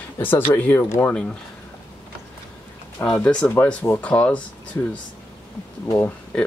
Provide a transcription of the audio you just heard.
It says right here, warning. This device will cause to, well, it